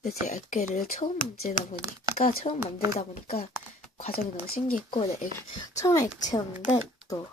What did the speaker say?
근데 제가 액괴를 처음 만들다 보니까 과정이 너무 신기했고, 네, 처음에 액체였는데 또.